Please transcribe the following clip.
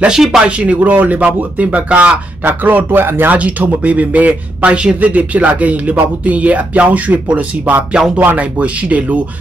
လက်ရှိပိုင်ရှင်တွေကိုတော့လီဗာပူးအသင်းဘက်ကဒါကလော့အတွက်အများကြီးထုတ်မပေးပေမဲ့ပိုင်ရှင်သစ်တွေဖြစ်လာခဲ့ရင်လီဗာပူးအသင်းရဲ့အပြောင်းရွှေ့ policy ပါပြောင်းသွားနိုင်ဖွယ်ရှိတယ်လို့။